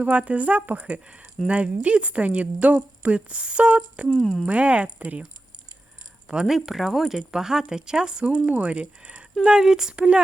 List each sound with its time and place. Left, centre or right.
0.0 s a woman's voice: right
4.2 s speech: centre
4.4 s a woman's voice: right
6.2 s a woman's voice: centre